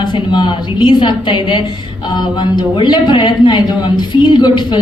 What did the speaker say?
Cinema release ಆಗ್ತಾ ಇದೆ. ಒಂದು ಒಳ್ಳೆ ಪ್ರಯತ್ನ ಇದು, ಒಂದು feel good film.